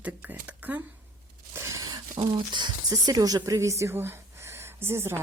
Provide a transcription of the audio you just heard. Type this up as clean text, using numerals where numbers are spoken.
Етикетка. От, це Сережа привіз його з Ізраїлю.